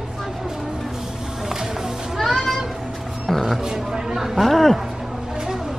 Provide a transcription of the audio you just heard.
Ah.